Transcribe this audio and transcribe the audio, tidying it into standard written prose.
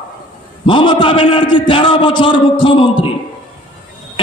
মমতা ব্যানার্জি 13 বছর মুখ্যমন্ত্রী।